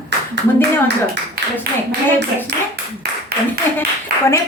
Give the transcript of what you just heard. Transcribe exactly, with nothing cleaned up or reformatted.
ಮುಂದಿನ ಒಂದು ಪ್ರಶ್ನೆ, ಕೊನೆಯ ಪ್ರಶ್ನೆ, ಕೊನೆ ಕೊನೆ.